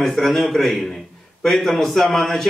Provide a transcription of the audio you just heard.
Страны Украины. Поэтому с самого начала